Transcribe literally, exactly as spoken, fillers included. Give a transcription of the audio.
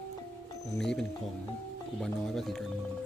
องค์นี้เป็นของครูบาน้อยพระศรีตาโน